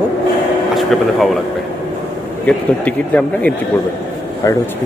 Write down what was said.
আশা করি আপনাদের ভালো লাগবে। গেট টিকিট নিয়ে আমরা এন্ট্রি করবেন। আর এটা হচ্ছে।